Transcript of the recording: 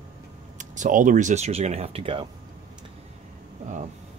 So all the resistors are going to have to go.